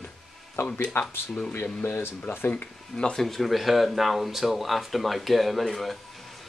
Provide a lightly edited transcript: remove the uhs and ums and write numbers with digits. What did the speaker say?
That would be absolutely amazing, but I think nothing's going to be heard now until after my game anyway.